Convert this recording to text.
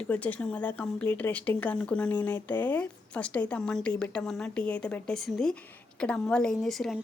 ఇంటికి వచ్చేసినాం కదా, కంప్లీట్ రెస్ట్ ఇంకా అనుకున్నా నేనైతే. ఫస్ట్ అయితే అమ్మని టీ పెట్టమన్నా, టీ అయితే పెట్టేసింది. ఇక్కడ అమ్మ వాళ్ళు ఏం చేసారంటే.